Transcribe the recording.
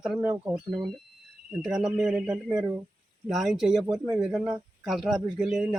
మేము కోరుతున్నామండి. ఎంతకన్నా మేము ఏంటంటే మీరు న్యాయం చేయకపోతే మేము ఏదన్నా కలెక్టర్ ఆఫీస్కి వెళ్ళి.